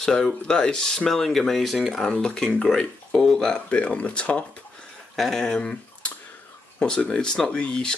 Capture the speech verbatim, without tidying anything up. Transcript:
So that is smelling amazing and looking great. All that bit on the top. Um, what's it? It's not the yeast.